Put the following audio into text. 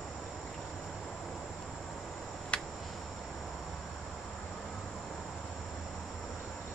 (no speech)